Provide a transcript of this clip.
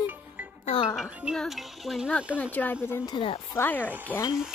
No, we're not gonna drive it into that fire again.